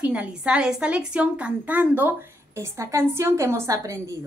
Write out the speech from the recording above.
Finalizar esta lección cantando esta canción que hemos aprendido.